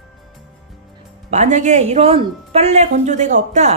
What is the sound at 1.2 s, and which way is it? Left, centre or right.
Speech, right.